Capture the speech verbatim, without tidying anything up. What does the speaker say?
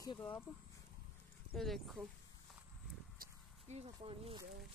देखिए तो आप, ये देखो ये पानी हो रहा है।